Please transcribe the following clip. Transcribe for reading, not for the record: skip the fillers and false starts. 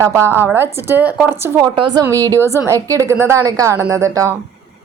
അപ്പോൾ അവിടെ വെച്ചിട്ട് കുറച്ച് ഫോട്ടോസും വീഡിയോസും ഒക്കെ എടുക്കുന്നതാണ് കാണുന്നത് കേട്ടോ.